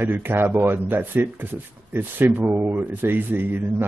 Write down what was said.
Do carbide and that's it, because it's simple, it's easy, you